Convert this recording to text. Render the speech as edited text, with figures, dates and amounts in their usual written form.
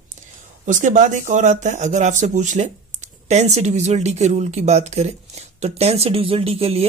उसके बाद एक और आता है, अगर आपसे पूछ ले 10 से डिविजिबिलिटी के रूल की बात करें तो 10 से डिविजिबिलिटी के लिए।